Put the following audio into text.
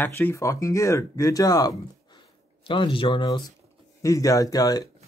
Actually fucking good. Good job. Come on, DiGiorno's. These guys got it.